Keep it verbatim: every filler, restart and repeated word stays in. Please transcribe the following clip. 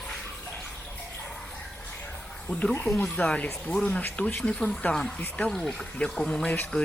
У другому залі створено штучний фонтан і ставок, в якому мешкають.